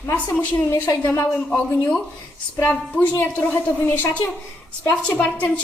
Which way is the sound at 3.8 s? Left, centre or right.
Left.